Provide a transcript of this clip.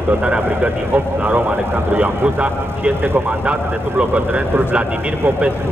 Dotarea Brigădii 8 la Roma Alexandru Ioan Cuza și este comandat de sublocotenentul Vladimir Popescu.